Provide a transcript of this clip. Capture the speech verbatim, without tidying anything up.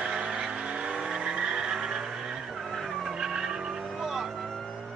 Fuck!